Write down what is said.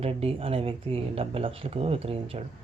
రెడ్డి అనే వ్యక్తికి 70 లక్షలకు విక్రయించాడు.